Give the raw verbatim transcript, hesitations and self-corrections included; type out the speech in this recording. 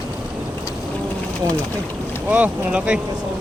Oh, laki. Wow, ang laki.